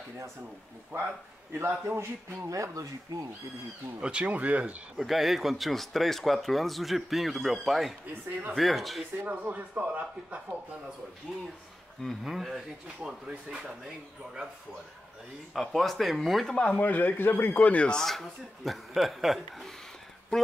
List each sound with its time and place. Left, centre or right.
0.9 s a man's voice: right
4.0 s a man's voice: centre
4.9 s speech: centre
8.1 s a man's voice: right
8.5 s speech: centre
9.2 s a man's voice: right
12.0 s speech: centre
15.5 s speech: centre
16.5 s speech: left; by 19.7 s centre